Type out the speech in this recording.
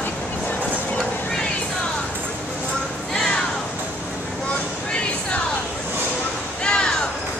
Pretty song. Now. Pretty song. Now.